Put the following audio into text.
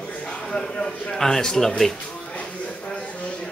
And it's lovely.